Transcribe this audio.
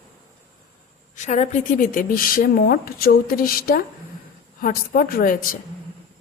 সারা পৃথিবীতে, বিশ্বে মোট 34টা হটস্পট রয়েছে।